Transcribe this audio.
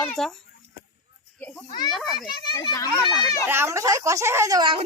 যা। আমরা সবাই কষাই হয়ে যাবো।